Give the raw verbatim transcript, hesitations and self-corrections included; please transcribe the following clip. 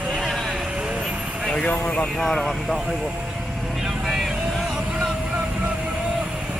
야경을 감상하러 갑니다. 아이고.